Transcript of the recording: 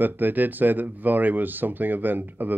But they did say that Voirrey was something of a